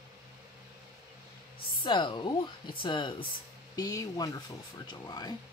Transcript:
So it says, be wonderful for July.